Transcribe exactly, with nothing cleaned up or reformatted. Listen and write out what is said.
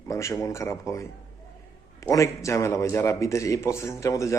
মানুষের মন খারাপ হয়, অনেক ঝামেলা ভাই। যারা বিদেশ এই প্রসেসিংটার মধ্যে।